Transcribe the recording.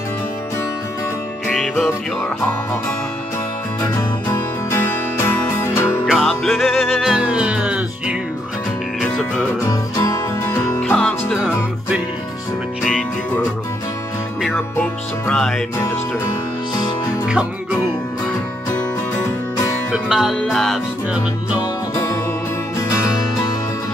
Gave up your heart. God bless you, Elizabeth, constant face of a changing world. Mere popes and prime ministers come and go, but my life's never known.